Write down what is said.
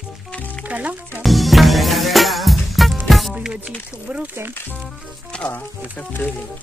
Ka long sa. Ba ïoh jingithuh bru kein. Ah, nga sa tu.